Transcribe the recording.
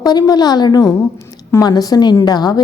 పరిమళాలను మనసు నిండా.